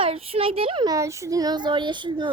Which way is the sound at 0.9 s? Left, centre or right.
Right.